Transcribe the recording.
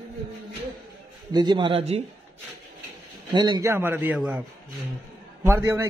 लीजिए महाराज जी, नहीं लेंगे क्या हमारा दिया हुआ? आप हमारा दिया हुआ नहीं।